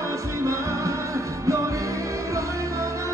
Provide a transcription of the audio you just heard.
하지만 너를 얼마나.